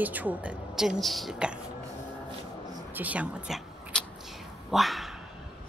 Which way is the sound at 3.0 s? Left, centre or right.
Centre.